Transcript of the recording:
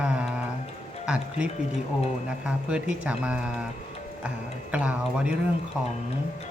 อัดคลิปวิดีโอนะคะเพื่อที่จะมา กล่าวว่าในเรื่องของ